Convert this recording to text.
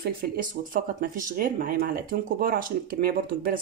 فلفل أسود فقط مفيش غير، معايا معلقتين كبار عشان الكمية برضو كبيرة.